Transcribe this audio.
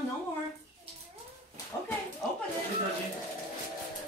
No more. Okay, open it. Hey, Georgie.